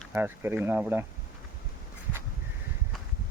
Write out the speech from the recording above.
ખાસ કરીને આપણે.